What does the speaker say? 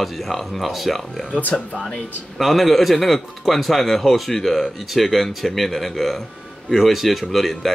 级好，很好笑这样。就惩罚那一集。然后那个，而且那个贯穿了后续的一切，跟前面的那个约会系列全部都连在。